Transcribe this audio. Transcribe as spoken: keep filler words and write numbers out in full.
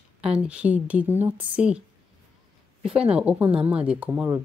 And he did not see. Before now open am mouth dey comot.